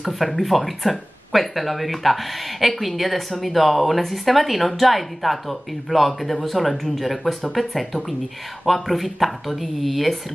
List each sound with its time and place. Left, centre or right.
0.3 s speech: centre